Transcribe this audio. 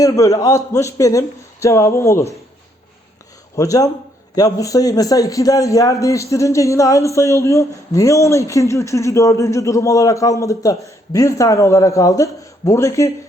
1 bölü 60 benim cevabım olur. Hocam ya bu sayı mesela ikiler yer değiştirince yine aynı sayı oluyor. Niye onu ikinci, üçüncü, dördüncü durum olarak almadık da bir tane olarak aldık? Buradaki